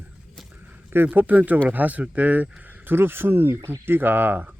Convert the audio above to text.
보편적으로 봤을 때 두릅순 굵기가